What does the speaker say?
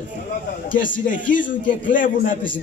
Και συνεχίζουν και κλέβουν από τις.